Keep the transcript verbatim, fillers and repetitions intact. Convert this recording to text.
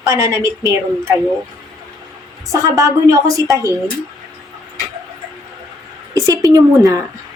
Pananamit meron kayo. Saka bago nyo ako sitahin, isipin nyo muna.